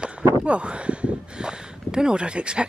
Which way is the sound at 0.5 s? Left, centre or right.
Right.